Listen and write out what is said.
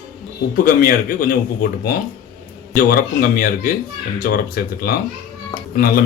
உப்பு கம்மியாக இருக்குது, கொஞ்சம் உப்பு போட்டுப்போம். கொஞ்சம் உரப்பும் கம்மியாக இருக்குது, கொஞ்சம் உரப்பு சேர்த்துக்கலாம். நல்லா.